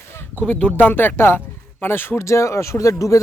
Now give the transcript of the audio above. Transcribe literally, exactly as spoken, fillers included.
খুবই দুর্দান্ত একটা মানে সূর্য সূর্যের ডুবে।